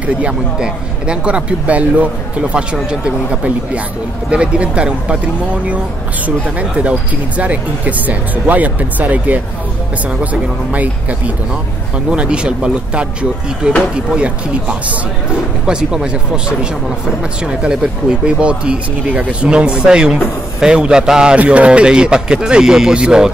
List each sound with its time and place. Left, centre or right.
0.0 s speech: centre
10.7 s speech: right